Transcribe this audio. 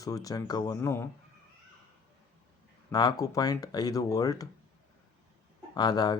ಸೂಚ್ಯಂಕವನ್ನು 4.5 volt ಆದಾಗ.